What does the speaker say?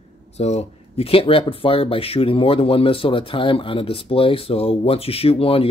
So you can't rapid fire by shooting more than one missile at a time on a display. So once you shoot one, you